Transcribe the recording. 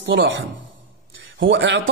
اصطلاحا هو إعطاء.